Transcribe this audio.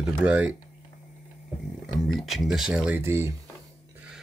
To the right, I'm reaching this LED.